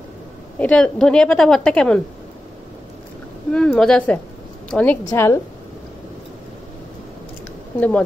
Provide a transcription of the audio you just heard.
এটা ধনিয়া পাতা ভর্তা কেমন? মজা আছে, অনেক ঝাল কিন্তু মজা।